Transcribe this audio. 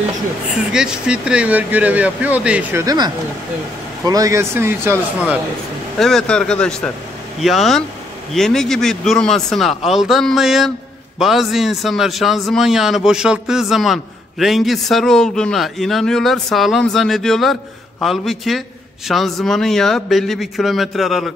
Değişiyor. Süzgeç filtre görevi yapıyor, o değişiyor değil mi? Evet. Kolay gelsin, iyi çalışmalar. Evet arkadaşlar, yağın yeni gibi durmasına aldanmayın. Bazı insanlar şanzıman yağını boşalttığı zaman rengi sarı olduğuna inanıyorlar, sağlam zannediyorlar. Halbuki şanzımanın yağı belli bir kilometre aralık.